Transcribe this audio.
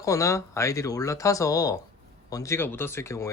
거나 아이들이 올라타서 먼지가 묻었을 경우에.